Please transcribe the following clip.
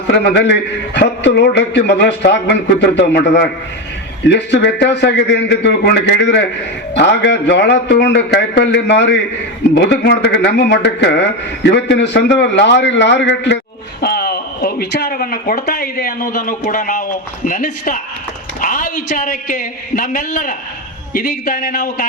ಆಶ್ರಮದಲ್ಲಿ 10 ಲೋಡ್ ಅಕ್ಕಿ ಮೊದಲ ಸ್ಟಾಕ್ ಬಂದು ಕೂತಿರ್ತಾವ ಮಠದಾಗ. ಎಷ್ಟು ವ್ಯತ್ಯಾಸ ಆಗಿದೆ ಅಂತ ತಿಳ್ಕೊಂಡು ಕೇಳಿದ್ರೆ, ಆಗ ಜೋಳ ತಗೊಂಡು ಕಾಯಿಪಲ್ಯ ಮಾರಿ ಬದುಕು ಮಾಡ್ತಕ್ಕ ನಮ್ಮ ಮಠಕ್ಕೆ ಇವತ್ತಿನ ಸಂದರ್ಭ ಲಾರಿ ಲಾರಿಗಟ್ಟಲೆ ವಿಚಾರವನ್ನು ಕೊಡ್ತಾ ಇದೆ ಅನ್ನೋದನ್ನು ಕೂಡ ನಾವು ನೆನೆಸ್ತಾ, ಆ ವಿಚಾರಕ್ಕೆ ನಮ್ಮೆಲ್ಲರ ಇದೀಗ ತಾನೇ ನಾವು.